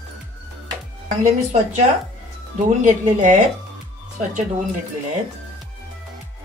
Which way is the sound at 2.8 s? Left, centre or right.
Right.